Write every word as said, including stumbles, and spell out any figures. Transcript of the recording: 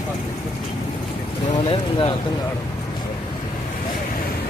ఏమనేది ఇంకా అర్థం కావడం.